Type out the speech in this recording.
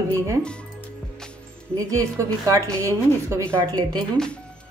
भी है। लीजिए इसको भी काट लिए हैं, इसको भी काट लेते हैं।